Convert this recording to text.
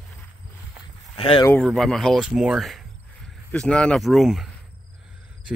I had it over by my house more. Just not enough room. See,